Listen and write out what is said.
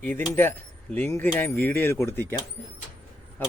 ഇതിന്റെ ലിങ്ക് ഞാൻ വീഡിയോയിൽ കൊടുത്തിക്കാം.